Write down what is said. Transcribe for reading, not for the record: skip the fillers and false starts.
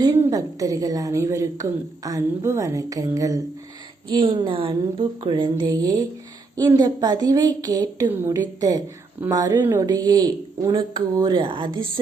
பக்தர்கள் அனைவருக்கும் அன்பு வணக்கங்கள். என் அன்பு குழந்தையே, இந்த பதிவை கேட்டு முடித்த மறுநொடியே உனக்கு ஒரு.